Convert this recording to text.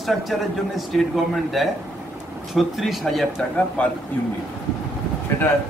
ইনফ্রাস্ট্রাকচারের জন্য state government দেয় 36,000 টাকা পার ইউনিট, সেটা।